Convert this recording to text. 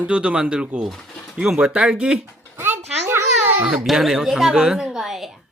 만두도 만들고. 이건 뭐야, 딸기? 아, 당근. 아, 미안해요. 당근. 얘가 먹는 거예요.